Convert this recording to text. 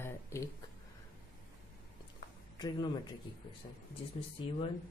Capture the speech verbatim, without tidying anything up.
है एक trigonometric equation जिसमें c one।